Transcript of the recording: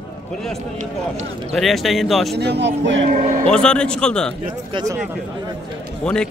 1 yoshdan endi oshdi. 1 yoshdan endi oshdi. Bozor nechi qildi? 12.